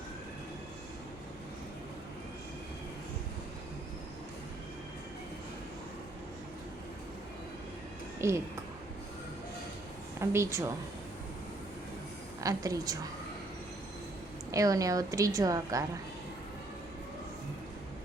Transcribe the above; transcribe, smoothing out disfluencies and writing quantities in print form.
એક, આ બીજો, આ ત્રીજો, એવો ને એવો ત્રીજો આકાર.